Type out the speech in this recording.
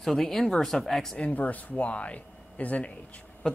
So the inverse of x inverse y is an h. But